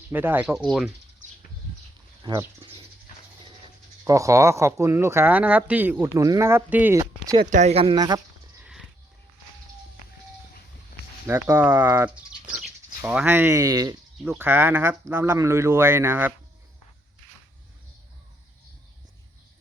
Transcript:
ไม่ได้ก็โอน นะครับ ก็ขอขอบคุณลูกค้านะครับ ที่อุดหนุนนะครับที่เชื่อใจกันนะครับ แล้วก็ ขอให้ ลูกค้านะครับร่ำร่ำรวยๆนะครับ